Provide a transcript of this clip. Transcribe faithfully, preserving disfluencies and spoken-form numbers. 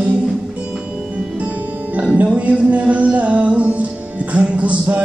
I know you've never loved the crinkles by.